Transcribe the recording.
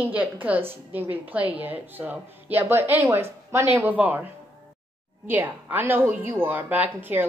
Yet because he didn't really play yet, so yeah, but anyways, my name is LeVar. Yeah, I know who you are, but I can care.